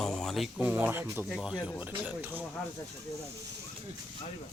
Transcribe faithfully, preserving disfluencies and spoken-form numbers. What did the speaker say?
আসসালামু আলাইকুম ওয়া রাহমাতুল্লাহি ওয়া বারাকাতুহু।